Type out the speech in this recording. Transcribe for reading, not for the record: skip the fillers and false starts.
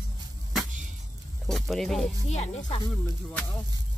ถูกบ่ได้มี เทียนได้ซะ คืนมันสิว่าเอ้า